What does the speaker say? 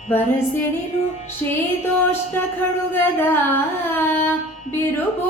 ಬರಸಿಡಿಲು ಶೀತೋಷ್ಣ ಖಡುಗದ ಬಿರುಬು.